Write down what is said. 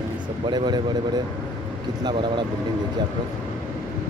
सब बड़े बड़े बड़े बड़े, कितना बड़ा बड़ा बिल्डिंग देखिए आप लोग।